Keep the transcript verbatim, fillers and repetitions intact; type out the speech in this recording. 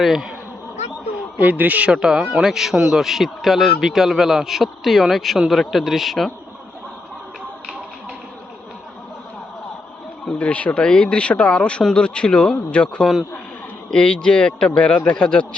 এই দৃশ্যটা অনেক সুন্দর, শীতকালের বিকালবেলা সত্যিই অনেক সুন্দর একটা দৃশ্য। দৃশ্যটা এই দৃশ্যটা আরো সুন্দর ছিল যখন এই যে একটা বেড়া দেখা যাচ্ছে।